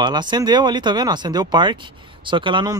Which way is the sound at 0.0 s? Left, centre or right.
Centre.